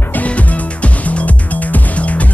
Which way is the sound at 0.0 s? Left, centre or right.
Left.